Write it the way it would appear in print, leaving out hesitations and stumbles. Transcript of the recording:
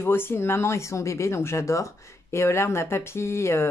Je vois aussi une maman et son bébé, donc j'adore. Et là, on a papy.